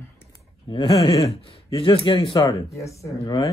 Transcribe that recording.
Yeah. You're just getting started. Yes, sir. Right?